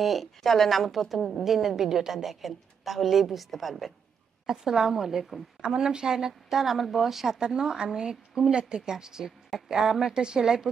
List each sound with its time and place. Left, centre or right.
0.0 s a woman's voice: centre
4.5 s a woman's voice: centre